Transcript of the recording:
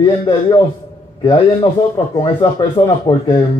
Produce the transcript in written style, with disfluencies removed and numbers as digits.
Bien de Dios que hay en nosotros con esas personas, porque